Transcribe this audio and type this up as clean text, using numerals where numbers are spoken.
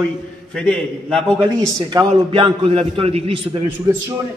Fedeli. L'Apocalisse, cavallo bianco della vittoria di Cristo e della risurrezione.